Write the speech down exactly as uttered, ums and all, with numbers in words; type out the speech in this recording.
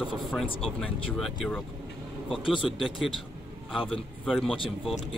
For Friends of Nigeria Europe. For close to a decade, I have been very much involved.